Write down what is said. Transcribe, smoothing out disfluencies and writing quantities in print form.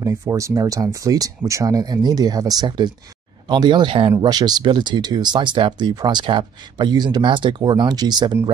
For its maritime fleet, which China and India have accepted. On the other hand, Russia's ability to sidestep the price cap by using domestic or non-G7